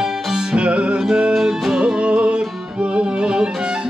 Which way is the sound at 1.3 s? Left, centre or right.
Centre.